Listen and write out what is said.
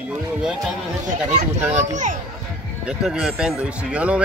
Yo dependo de este carrito que ustedes ven aquí. De esto yo dependo. Y si yo no